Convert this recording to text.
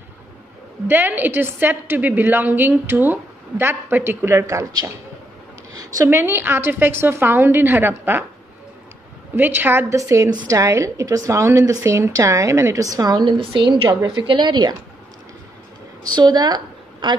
then it is said to be belonging to that particular culture. So many artifacts were found in Harappa which had the same style, it was found in the same time, and it was found in the same geographical area. So the